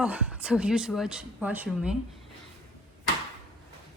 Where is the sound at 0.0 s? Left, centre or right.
Centre.